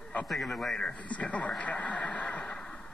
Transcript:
I'll think of it later. It's going to work out.